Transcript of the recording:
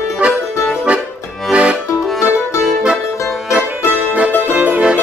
(no speech)